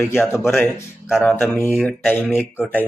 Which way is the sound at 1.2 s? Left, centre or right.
Centre.